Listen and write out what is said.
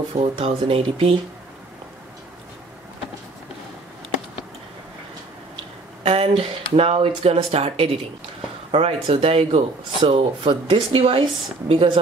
4080p. And now it's gonna start editing. Alright, so there you go. So for this device, because